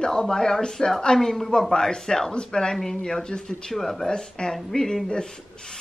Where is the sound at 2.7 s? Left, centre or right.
Centre.